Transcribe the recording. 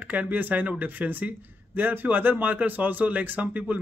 Can be a sign of deficiency. There are a few other markers also, like some people